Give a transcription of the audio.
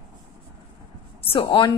So on